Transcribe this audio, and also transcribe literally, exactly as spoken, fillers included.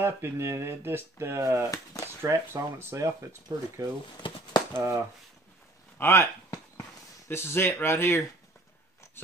Up and then it just uh, straps on itself. It's pretty cool. Uh, All right, this is it right here.